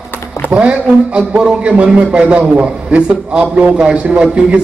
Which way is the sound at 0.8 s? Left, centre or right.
Centre.